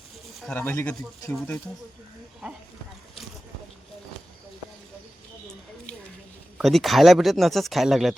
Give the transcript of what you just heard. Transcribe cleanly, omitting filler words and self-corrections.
खराब आली का ती ठेवू इथं. कधी खायला भेटत नसच खायला लागल्या.